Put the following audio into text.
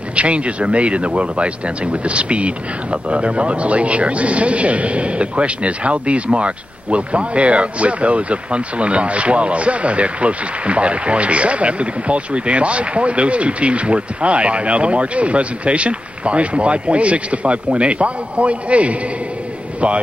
Changes are made in the world of ice dancing with the speed of a glacier. The question is how these marks will compare with those of Punsalan and Swallow, their closest competitors here. After the compulsory dance, those two teams were tied, and now the marks for presentation range from 5.6 to 5.8. 5.8.